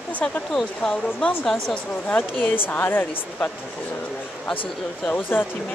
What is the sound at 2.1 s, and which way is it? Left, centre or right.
Speech, left.